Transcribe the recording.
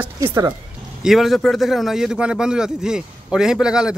इस तरह ये वाले जो पेड़ देख रहे हो ना, ये दुकानें बंद हो जाती थी और यहीं पे लगा लेते।